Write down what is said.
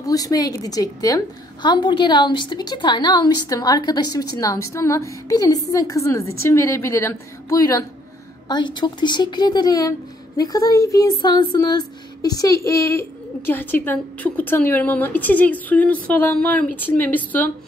Buluşmaya gidecektim. Hamburger almıştım. 2 tane almıştım. Arkadaşım için de almıştım ama birini sizin kızınız için verebilirim. Buyurun. Ay çok teşekkür ederim. Ne kadar iyi bir insansınız. Gerçekten çok utanıyorum ama içecek suyunuz falan var mı? İçilmemiş su.